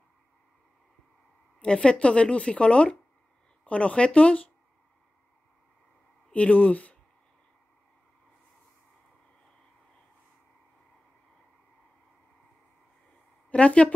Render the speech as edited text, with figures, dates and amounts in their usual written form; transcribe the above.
Efectos de luz y color con objetos y luz. Gracias.